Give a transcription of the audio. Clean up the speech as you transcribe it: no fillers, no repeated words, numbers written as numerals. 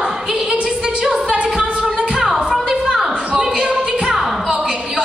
It is the juice that comes from the cow, from the farm. We milk the cow. Okay, you